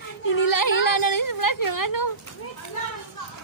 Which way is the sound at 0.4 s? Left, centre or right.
Left.